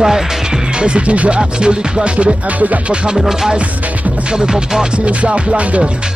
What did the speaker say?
Right. Messages, you're absolutely crushing it, and big up for coming on Ice. That's coming from Parksy in South London.